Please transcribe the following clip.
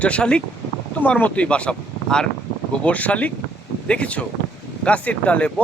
শালিক তোমার মতোই বাসা। আর গোবর শালিক দেখেছো, গাছের ডালে।